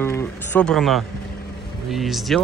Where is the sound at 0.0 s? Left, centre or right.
Centre.